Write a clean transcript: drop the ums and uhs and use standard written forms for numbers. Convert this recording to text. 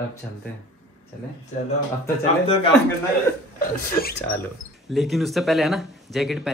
अब चलते हैं, चले चलो अब तो चले, अब तो काम करना है। चलो। लेकिन उससे पहले है ना जैकेट पहन।